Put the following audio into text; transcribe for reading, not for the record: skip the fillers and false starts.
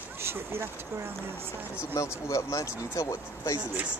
Shit, you'll have to go around the other side. It's melted all the way up the mountain. You can tell what phase it is.